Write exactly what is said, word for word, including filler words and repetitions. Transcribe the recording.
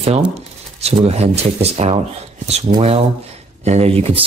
Film. So we'll go ahead and take this out as well. And there you can see.